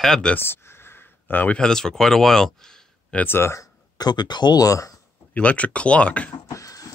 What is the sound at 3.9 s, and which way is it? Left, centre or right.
Speech, left.